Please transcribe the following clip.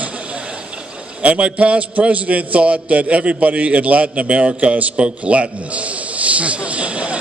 And my past president thought that everybody in Latin America spoke Latin.